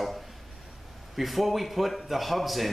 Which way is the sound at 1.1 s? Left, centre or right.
Centre.